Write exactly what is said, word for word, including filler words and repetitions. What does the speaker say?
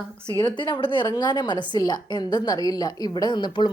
സീനത്തിന് അവിടെ നിന്ന് ഇറങ്ങാനേ മനസ്സില്ല. എന്തെന്നറിയില്ല, ഇവിടെ നിന്നപ്പോൾ.